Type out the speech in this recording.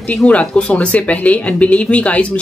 हूँ रात को सोने से पहले। And believe me guys,